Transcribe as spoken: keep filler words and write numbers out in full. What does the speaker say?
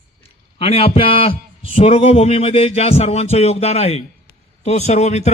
आणि आपल्या स्वर्गभूमीमध्ये ज्या सर्वांचं योगदान आहे तो सर्व मित्र.